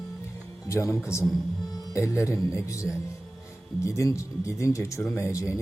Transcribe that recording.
Canım kızım, ellerin ne güzel. Gidince çürümeyeceğini.